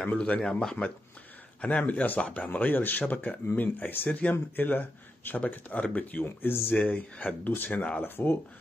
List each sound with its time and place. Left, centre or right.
0.5 s speech: centre
1.6 s speech: left
6.2 s speech: left
6.8 s speech: left